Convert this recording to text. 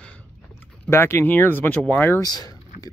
Back in here, there's a bunch of wires. Get